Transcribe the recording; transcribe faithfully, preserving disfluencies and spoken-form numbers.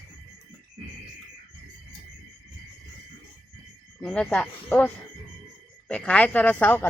นี่ละจ้ะโอ้ ไปขายแต่ละเสาก็